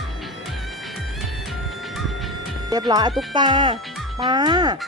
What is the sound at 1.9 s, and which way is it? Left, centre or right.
Music, centre.